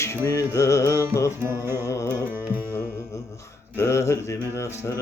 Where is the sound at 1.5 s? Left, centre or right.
Right.